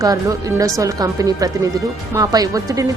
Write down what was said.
అధికారులు, ఇండోసోల్ కంపెనీ ప్రతినిధులు మాపై ఒత్తిడిని